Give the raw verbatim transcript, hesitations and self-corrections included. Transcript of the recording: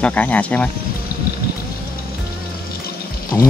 Cho cả nhà xem ơi.